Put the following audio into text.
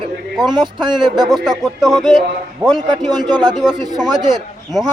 কর্মস্থানের ব্যবস্থা করতে হবে। বনকাঠি অঞ্চল আদিবাসী সমাজের মহা।